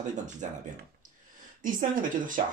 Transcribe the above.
的问题在那边了。第三个呢，就是小。